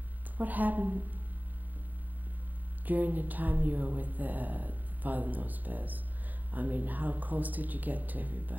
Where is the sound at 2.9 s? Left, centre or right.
Right.